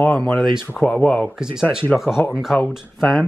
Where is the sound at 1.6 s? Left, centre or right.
Centre.